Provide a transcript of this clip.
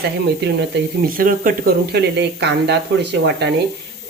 आहे मैत्रिणी, तर इथे मी सगळं कट करून ठेवलेलं आहे. कांदा, थोडेसे वाटाणे.